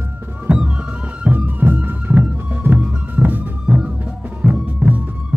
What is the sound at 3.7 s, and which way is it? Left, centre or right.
Music, centre.